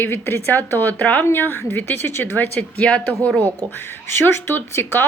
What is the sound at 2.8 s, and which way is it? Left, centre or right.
Speech, centre.